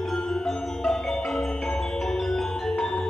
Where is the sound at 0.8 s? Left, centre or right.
Centre.